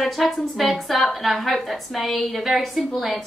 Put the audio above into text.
Chuck some specs up, and I hope that's made a very simple answer.